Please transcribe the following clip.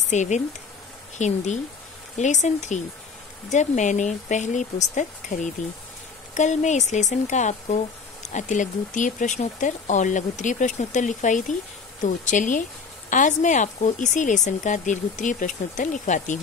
7th Hindi lesson 3, जब मैंने पहली पुस्तक खरीदी। कल मैं इस लेसन का आपको अतिलघुत्तरीय प्रश्नोत्तर और लघुत्तरीय प्रश्नोत्तर लिखवाई थी, तो चलिए आज मैं आपको इसी लेसन का दीर्घोत्तरीय प्रश्नोत्तर लिखवाती हूँ।